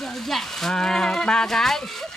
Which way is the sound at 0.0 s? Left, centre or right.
Centre.